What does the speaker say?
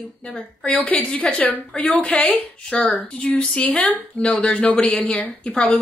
Never. Are you okay? Did you catch him? Are you okay? Sure. Did you see him? No, there's nobody in here. He probably